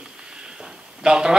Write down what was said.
D'altra